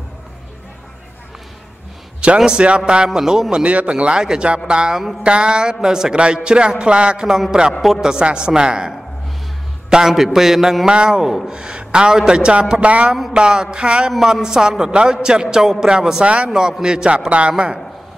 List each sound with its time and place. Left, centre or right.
2.2 s a man's voice: centre
3.1 s a man's voice: centre
3.6 s a man's voice: right